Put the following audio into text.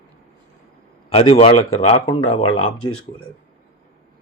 అది వాళ్ళకి రాకుండా వాళ్ళు ఆఫ్ చేసుకోలేరు.